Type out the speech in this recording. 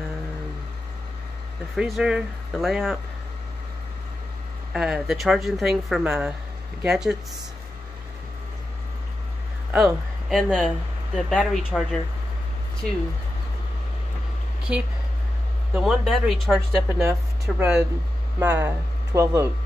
The freezer, the lamp, the charging thing for my gadgets. Oh, and the battery charger to keep the one battery charged up enough to run my 12 volt.